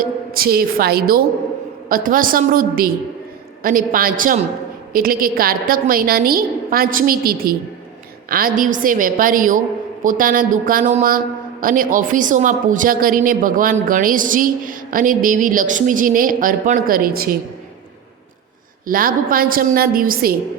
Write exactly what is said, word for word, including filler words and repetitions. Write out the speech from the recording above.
છે ફાયદો અથવા સમૃદ્ધિ અને પાંચમ એટલે કે કારતક મહિનાની પાંચમી તિથિ. આ દિવસે વેપારીઓ પોતાના દુકાનોમાં અને ઓફિસોમાં પૂજા કરીને ભગવાન ગણેશજી અને દેવી લક્ષ્મીજીને અર્પણ કરે છે. લાભ પાંચમના દિવસે.